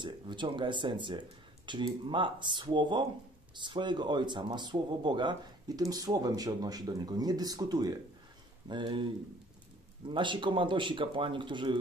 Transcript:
Wyciąga esencję, czyli ma słowo swojego ojca, ma słowo Boga i tym słowem się odnosi do niego, nie dyskutuje. Nasi komandosi, kapłani, którzy